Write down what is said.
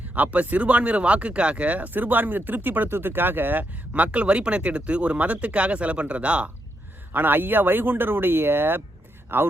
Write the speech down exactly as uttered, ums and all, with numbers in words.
அப்போ சிறுபான்மையினர் வாக்குக்காக, சிறுபான்மையினர் திருப்திப்படுத்துறதுக்காக மக்கள் வரி பணத்தை எடுத்து ஒரு மதத்துக்காக செலவு பண்ணுறதா? ஆனால் ஐயா வைகுண்டருடைய அவர்.